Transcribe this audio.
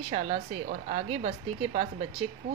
शाला से और आगे बस्ती के पास बच्चे कूद।